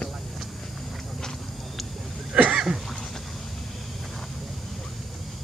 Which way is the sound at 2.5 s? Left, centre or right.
Right.